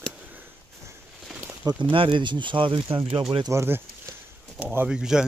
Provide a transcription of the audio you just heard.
Bakın neredeydi şimdi, sağda bir tane güzel bolet vardı. Abi güzel.